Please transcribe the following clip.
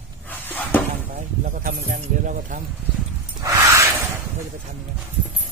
ทำไปเราก็ทำเหมือนกันเดี๋ยวเราก็ทำ ก็จะไปทำเหมือนกัน